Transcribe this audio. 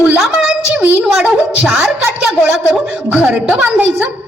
मुलाबाळांची वीण वाढवून चार काटक्या गोळा करून घरटं बांधायचं.